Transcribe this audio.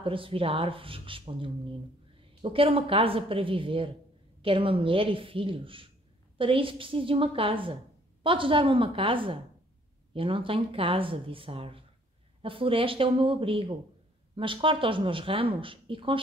Para subir a árvores, respondeu o menino. Eu quero uma casa para viver. Quero uma mulher e filhos. Para isso preciso de uma casa. Podes dar-me uma casa? Eu não tenho casa, disse a árvore. A floresta é o meu abrigo, mas corta os meus ramos e constrói.